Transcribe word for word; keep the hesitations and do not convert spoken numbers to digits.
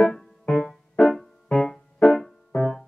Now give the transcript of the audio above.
(no speech)